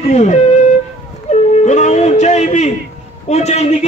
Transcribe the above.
Kunan p'unchaymi p'unchayniyki.